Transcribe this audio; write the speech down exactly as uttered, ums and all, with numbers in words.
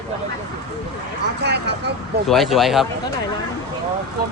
อ๋อใช่ครับก็ สวยสวยครับ เท่าไหร่นะ